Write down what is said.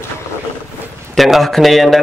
ទាំងអស់គ្នានឹង។